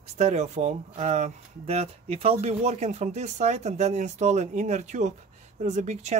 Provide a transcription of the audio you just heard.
styrofoam, that if I'll be working from this side and then install an inner tube, there is a big chance.